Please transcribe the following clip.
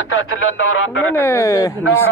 ምን?